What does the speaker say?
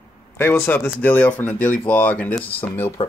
Hey, what's up? This is Dilio from the Dilly Vlog, and this is some meal prep.